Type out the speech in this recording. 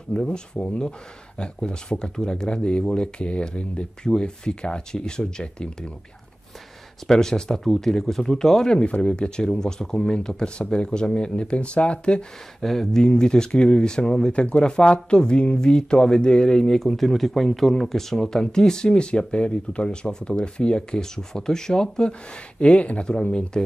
Dello sfondo, quella sfocatura gradevole che rende più efficaci i soggetti in primo piano. Spero sia stato utile questo tutorial, mi farebbe piacere un vostro commento per sapere cosa ne pensate, vi invito a iscrivervi se non l'avete ancora fatto, vi invito a vedere i miei contenuti qua intorno che sono tantissimi, sia per i tutorial sulla fotografia che su Photoshop, e naturalmente.